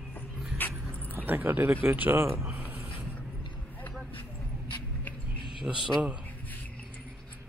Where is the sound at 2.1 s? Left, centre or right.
Right.